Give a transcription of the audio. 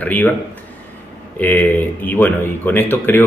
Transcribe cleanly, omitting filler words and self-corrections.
Arriba. Y bueno, y con esto creo